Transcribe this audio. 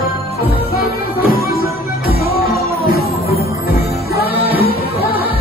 さあ皆さんご一緒に歌いましょう。